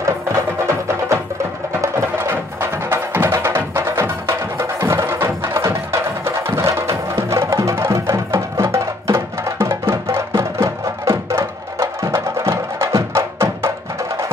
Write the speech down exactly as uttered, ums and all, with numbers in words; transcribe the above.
(no speech)